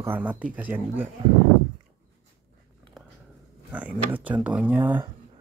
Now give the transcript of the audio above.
Bakalan mati, kasihan juga. Nah, inilah contohnya.